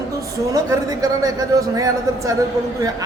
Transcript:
परंतु सोनं खरेदी करायला एखाद्या वेळेस नाही आलं तर चालेल, परंतु ह्या.